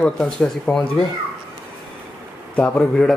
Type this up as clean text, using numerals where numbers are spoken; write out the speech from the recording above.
ବର୍ତ୍ତମାନ ସେ ଆସି ପହଞ୍ଚିବେ, ତାପରେ ଭିଡ଼ିଓଟା।